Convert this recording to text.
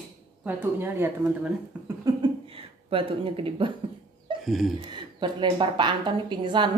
Batuknya lihat teman-teman. Batuknya gede banget. Berlempar Pak Anton nih pingsan.